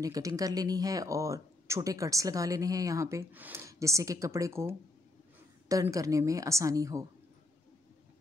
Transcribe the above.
Cutting कर लेनी है और छोटे कट्स लगा लेने हैं यहाँ पे, जिससे कि कपड़े को टर्न करने में आसानी हो।